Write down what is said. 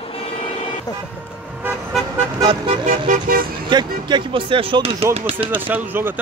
O que é que você achou do jogo? Vocês acharam do jogo até